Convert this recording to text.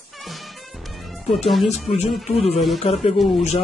Pô, tem alguém explodindo tudo, velho. O cara pegou o